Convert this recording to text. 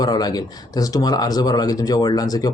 भरावा लागेल. तसंच तुम्हाला अर्ज भरावा लागेल तुमच्या वडिलांचं किंवा.